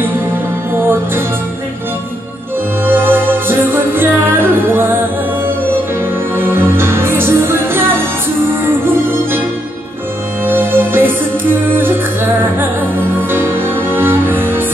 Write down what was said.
Oh, toutes les nuits, je reviens de loin et je reviens de tout. Mais ce que je crains,